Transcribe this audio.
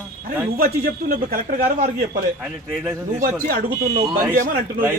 అరే, నువ్వు వచ్చి చెప్తున్నప్పుడు కలెక్టర్ గారు వారికి చెప్పలే. ఆయన ట్రేడ్ లైసెన్స్ నువ్వు వచ్చి అడుగుతున్నావు, బంద్ చేయమని అంటున్నావు.